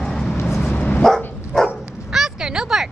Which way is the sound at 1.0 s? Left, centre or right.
Centre.